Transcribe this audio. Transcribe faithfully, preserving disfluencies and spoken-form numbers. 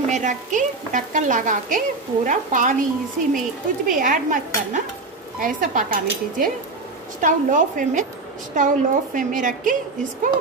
में रख के ढक्कन लगा के पूरा पानी इसी में कुछ भी ऐड मत करना, ऐसा पकाने दीजिए। Stove low flame में stove low flame में रख के इसको।